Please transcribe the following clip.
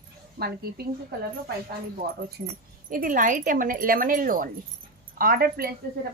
మనకి పింక్ కలర్లో పైథానీ బార్డర్ వచ్చింది. ఇది light lemon yellow అండి. ఆర్డర్ ప్లేస్ చేసేటప్పుడు.